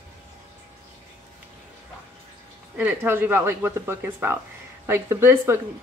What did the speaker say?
And it tells you about like what the book is about. Like this book